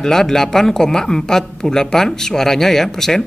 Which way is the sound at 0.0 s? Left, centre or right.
Centre.